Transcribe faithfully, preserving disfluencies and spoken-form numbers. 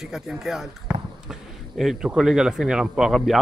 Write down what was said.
Anche altri. E il tuo collega alla fine era un po' arrabbiato.